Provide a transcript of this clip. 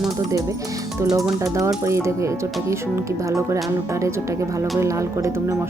মতো দেবে। তো লবণটা দেওয়ার পরে এই দেখো এঁচোড়টাকে কি ভালো করে আলুটা আর এঁচোড়টাকে ভালো করে লাল করে তোমরা।